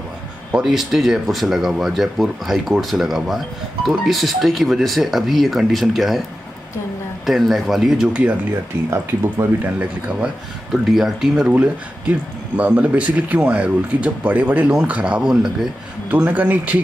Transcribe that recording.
और ये स्टे जयपुर से लगा हुआ है, जयपुर हाई कोर्ट से लगा हुआ है। तो इस स्टे की वजह से अभी ये कंडीशन क्या है, 10 लाख वाली है, जो कि अर्लियर थी। आपकी बुक में भी 10 लाख लिखा हुआ है। तो डीआरटी में रूल है कि मतलब बेसिकली क्यों आया रूल कि जब बड़े बड़े लोन ख़राब होने लगे तो उन्होंने कहा नहीं ठीक।